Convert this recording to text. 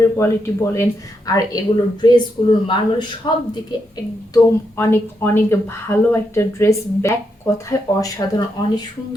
Quality বলেন আর এগুলো ড্রেসগুলোর মান বলেন, সব দিকে একদম অনেক অনেক ভালো একটা ড্রেস। এক কথায় অসাধারণ, অনেক সুন্দর।